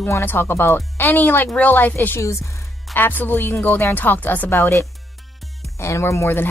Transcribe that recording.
Want to talk about any like real life issues, absolutely you can go there and talk to us about it, and we're more than